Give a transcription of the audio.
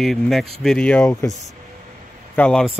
Next video, because got a lot of stuff.